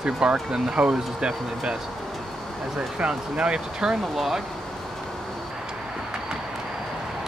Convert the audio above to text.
Through bark, then the hose is definitely best, as I found. So now you have to turn the log.